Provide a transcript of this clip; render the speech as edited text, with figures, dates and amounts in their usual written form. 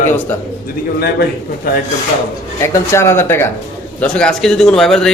কি অবস্থা? যদি কেউ নেয় ভাই, ওটা একদম 4000। একদম 4000 টাকা। দর্শক, আজকে যদি কোনো ভাই।